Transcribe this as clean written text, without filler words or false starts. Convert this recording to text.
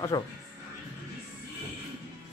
আসো।